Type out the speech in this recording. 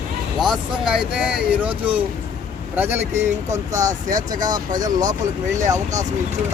వాస్తవంగా అయితే ఈరోజు ప్రజలకి ఇంకొంత స్వేచ్ఛగా ప్రజల లోపలికి వెళ్ళే అవకాశం ఇచ్చి.